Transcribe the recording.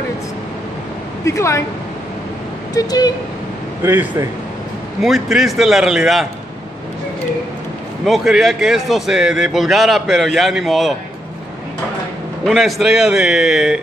It's decline. Triste. Muy triste la realidad. No quería que esto se divulgara, pero ya ni modo. Una estrella de